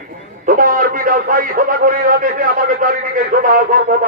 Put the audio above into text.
তোমার পিতা সাই সদাগরের আদেশে আমাকে চারিদিকে সদা সর্বদা।